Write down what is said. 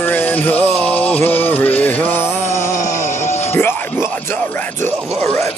And ho, hurry, ho. I'm over it.